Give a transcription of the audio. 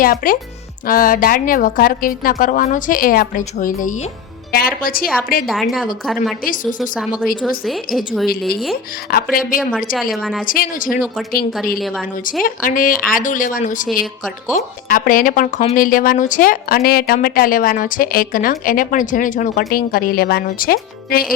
આપણે દાળને વઘાર કેવી રીતના કરવાનો છે એ આપણે જોઈ લઈએ. ત્યાર પછી આપણે દાળના વઘાર માટે શું શું સામગ્રી જોશે એ જોઈ લઈએ. આપણે બે મરચાં લેવાના છે, એનું ઝીણું કટિંગ કરી લેવાનું છે અને આદું લેવાનું છે એક કટકો, આપણે એને પણ ખમણી લેવાનું છે અને ટમેટાં લેવાનો છે એક નંગ, એને પણ ઝીણું ઝીણું કટિંગ કરી લેવાનું છે. અને